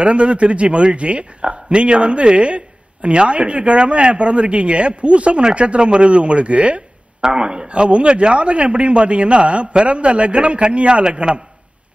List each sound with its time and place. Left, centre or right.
0.0 s a man's voice: right